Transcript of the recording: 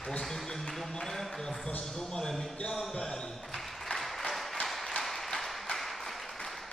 Två stycken domare. Vi har första domare Micke Hallberg.